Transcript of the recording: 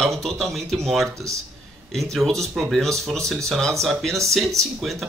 Estavam totalmente mortas. Entre outros problemas, foram selecionadas apenas 150.